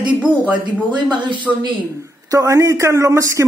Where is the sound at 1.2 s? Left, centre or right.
Right.